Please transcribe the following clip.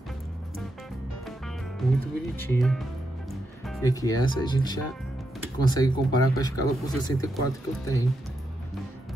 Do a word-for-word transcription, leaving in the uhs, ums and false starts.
Muito bonitinha. E aqui essa a gente já consegue comparar com a escala por sessenta e quatro que eu tenho.